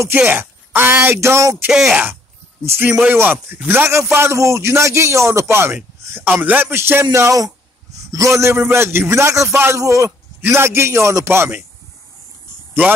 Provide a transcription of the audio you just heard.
Care. I don't care. You scream all you want. If you're not going to follow the rules, you're not getting your own apartment. I'm letting Michelle know you're going to live in residence. If you're not going to follow the rules, you're not getting your own apartment. Do I